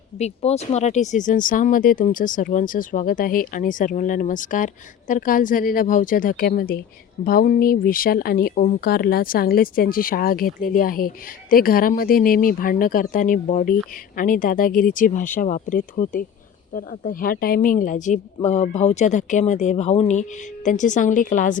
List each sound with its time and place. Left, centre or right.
0.2 s a woman's voice: left